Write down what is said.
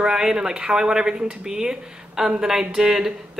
Orion and like how I want everything to be than I did the